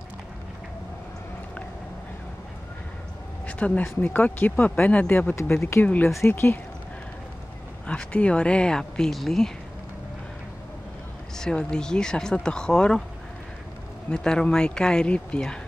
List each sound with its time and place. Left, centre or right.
3.4 s speech: left
5.6 s speech: left
7.8 s speech: centre
11.3 s speech: centre
14.1 s speech: centre